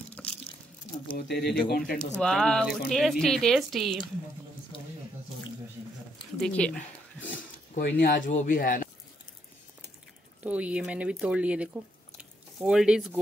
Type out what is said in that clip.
अब वो तेरे लिए कंटेंट हो सकता है, हमारे लिए वाह टेस्टी कंटेंट नहीं है। टेस्टी। देखिए कोई नहीं, आज वो भी है ना। तो ये मैंने भी तोड़ लिए, देखो ओल्ड is.